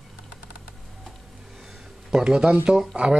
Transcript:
Por lo tanto, ahora